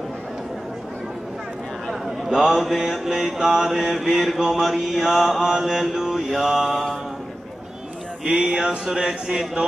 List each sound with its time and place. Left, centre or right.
2.0 s a sound: centre
2.7 s mantra: centre
8.5 s mantra: centre